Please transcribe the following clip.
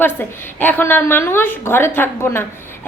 পারছে? এখন আর মানুষ ঘরে থাকবো না।